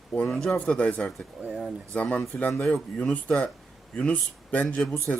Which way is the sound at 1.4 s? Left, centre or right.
Right.